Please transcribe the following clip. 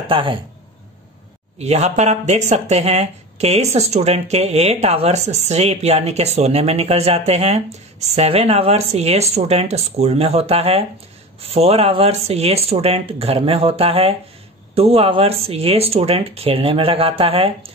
है। यहाँ पर आप देख सकते हैं कि इस स्टूडेंट के 8 आवर्स स्लीप यानी कि सोने में निकल जाते हैं, 7 आवर्स ये स्टूडेंट स्कूल में होता है, 4 आवर्स ये स्टूडेंट घर में होता है, 2 आवर्स ये स्टूडेंट खेलने में लगाता है।